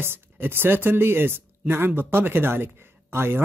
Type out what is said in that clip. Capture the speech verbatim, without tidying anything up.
It certainly is، نعم بالطبع كذلك. I.